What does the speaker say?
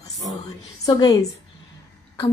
So guys.